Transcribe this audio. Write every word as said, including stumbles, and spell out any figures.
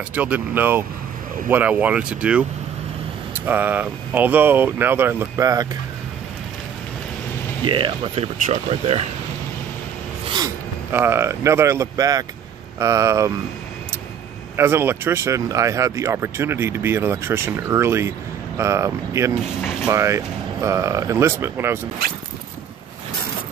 I still didn't know what I wanted to do. Uh, although, now that I look back, yeah, my favorite truck right there. Uh, now that I look back, um, as an electrician, I had the opportunity to be an electrician early um, in my uh, enlistment when I was in.